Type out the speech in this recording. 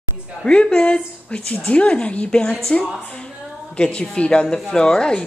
Rubus, what you doing? Are you bouncing? Get your feet on the floor. Are you